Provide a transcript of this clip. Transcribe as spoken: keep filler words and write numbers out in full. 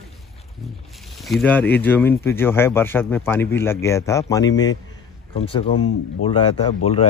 इधर ये ज़मीन पे जो है बरसात में पानी भी लग गया था। पानी में कम से कम बोल रहा था बोल रहा।